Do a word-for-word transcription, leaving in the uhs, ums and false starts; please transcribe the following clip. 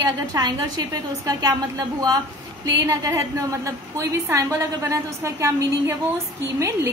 अगर triangle shape है तो उसका क्या मतलब हुआ, प्लेन अगर है तो मतलब कोई भी सिंबल अगर बना तो उसका क्या मीनिंग है, वो उस की में लिख।